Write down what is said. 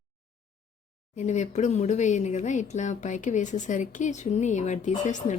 నేను ఎప్పుడు ముడి వేయను కదా, ఇట్లా పైకి వేసేసరికి చున్నీ వాడు తీసేస్తున్నాడు.